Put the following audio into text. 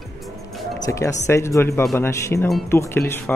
Isso aqui é a sede do Alibaba na China, é um tour que eles fazem.